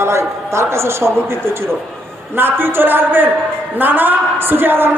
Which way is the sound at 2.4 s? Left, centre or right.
Right.